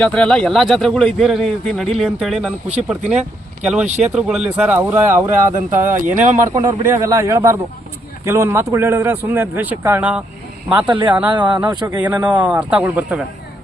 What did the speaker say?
ಜಾತ್ರೆ ಅಲ್ಲ, ಎಲ್ಲ ಜಾತ್ರೆಗಳು ಇದೇ ರೀತಿ ನಡೀಲಿ ಅಂತೇಳಿ ನಾನು ಖುಷಿ ಪಡ್ತೀನಿ. ಕೆಲವೊಂದು ಕ್ಷೇತ್ರಗಳಲ್ಲಿ ಸರ್ ಅವರೇ ಆದಂಥ ಏನೇನೋ ಮಾಡ್ಕೊಂಡವ್ರು ಬಿಡಿ, ಅವೆಲ್ಲ ಹೇಳ್ಬಾರ್ದು. ಕೆಲವೊಂದು ಮಾತುಗಳು ಹೇಳಿದ್ರೆ ಸುಮ್ಮನೆ ದ್ವೇಷಕ್ಕೆ ಕಾರಣ, ಮಾತಲ್ಲಿ ಅನಾವಶ್ಯಕ ಏನೇನೋ ಅರ್ಥಗಳು ಬರ್ತವೆ.